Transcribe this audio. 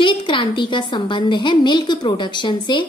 श्वेत क्रांति का संबंध है मिल्क प्रोडक्शन से।